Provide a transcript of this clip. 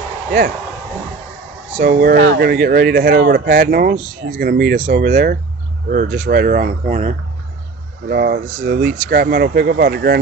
Yeah. So we're going to get ready to head over to Padno's. He's going to meet us over there. We're just right around the corner. But this is Elite Scrap Metal Pickup out of Grand